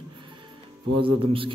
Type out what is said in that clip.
Bu hazırladığımız